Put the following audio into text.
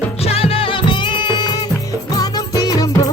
க்ஷணமே மனம் திரும்பும்.